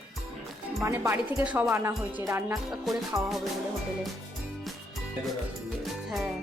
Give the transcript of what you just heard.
মানে বাড়ি থেকে সব আনা হয়েছে, রান্না করে খাওয়া হবে বলে হোটেলে। হ্যাঁ।